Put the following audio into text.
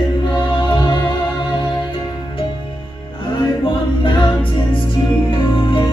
Mine. I want mountains to move.